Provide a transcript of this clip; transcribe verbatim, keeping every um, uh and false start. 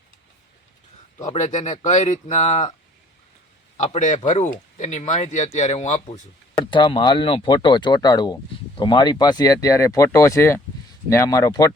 તો આપણે તેને કઈ રીતના આપણે ભરવું તેની માહિતી અત્યારે હું આપું છું. પ્રથમ હાલનો ફોટો ચોંટાડવો. તો મારી પાસે અત્યારે ફોટો છે ને આ મારો ફોટો.